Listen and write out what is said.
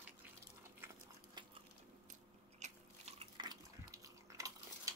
(no speech)